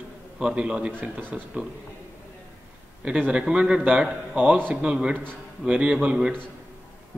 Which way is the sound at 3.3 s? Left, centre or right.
Centre.